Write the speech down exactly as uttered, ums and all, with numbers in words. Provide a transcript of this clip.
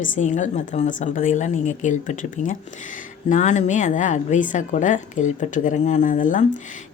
விஷயங்கள் மற்றவங்க சொல்கிறதையெல்லாம் நீங்கள் கேள்விப்பட்டிருப்பீங்க. நானுமே அதை அட்வைஸாக கூட கேள்விப்பட்டிருக்கிறேங்க. ஆனால் அதெல்லாம்.